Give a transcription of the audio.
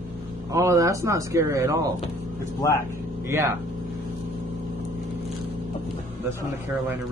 Oh, that's not scary at all. It's black. Yeah. That's from the Carolina.